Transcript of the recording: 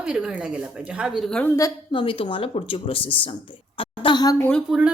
विरघळला गेला पाहिजे. हा विरघळून देत मग मी तुम्हाला पुढची प्रोसेस सांगते. आता हा गूळ पूर्ण.